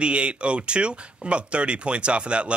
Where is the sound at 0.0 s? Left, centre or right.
Right.